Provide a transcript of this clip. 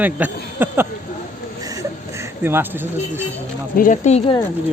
একটা। মাছ। ভিডিও একটা ই করে।